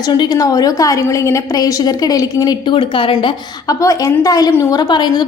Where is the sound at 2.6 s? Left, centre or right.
Left.